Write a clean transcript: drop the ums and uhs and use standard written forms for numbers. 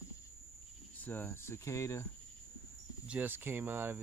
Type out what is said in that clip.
It's a cicada just came out of